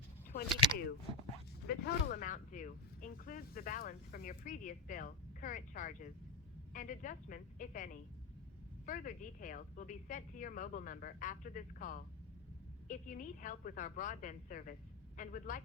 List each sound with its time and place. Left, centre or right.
1.6 s speech: left